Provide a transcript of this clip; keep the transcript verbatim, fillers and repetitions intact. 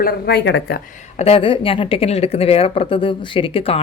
ബ്ലറായി കിടക്കുക. അതായത് ഞാൻ ഒറ്റയ്ക്കന്നെ എടുക്കുന്നത്, വേറെ പുറത്തത് ശരിക്കും.